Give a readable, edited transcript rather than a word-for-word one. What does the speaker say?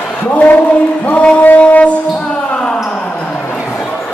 Goalie calls time.